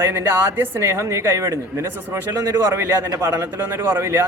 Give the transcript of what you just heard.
അതായത് നിന്റെ ആദ്യ സ്നേഹം നീ കൈവെടിഞ്ഞു. നിന്റെ ശുശ്രൂഷയിലൊന്നും ഒരു കുറവില്ല, നിന്റെ പഠനത്തിലൊന്നും ഒരു കുറവില്ല,